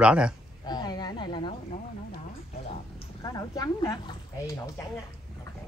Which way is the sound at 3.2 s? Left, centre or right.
Centre.